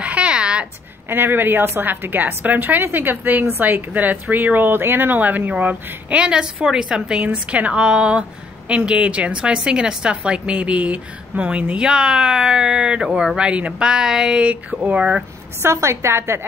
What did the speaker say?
Hat, and everybody else will have to guess. But I'm trying to think of things like that a 3-year-old and an 11-year-old and us 40-somethings can all engage in. So I was thinking of stuff like maybe mowing the yard or riding a bike or stuff like that that